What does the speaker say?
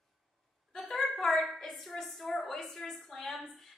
The third part is to restore oysters, clams,